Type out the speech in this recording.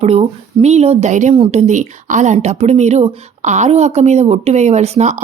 అప్పుడు మీలో ధైర్యం ఉంటుంది. అలాంటప్పుడు మీరు ఆరు అక్క మీద ఒట్టు వేయవలసిన.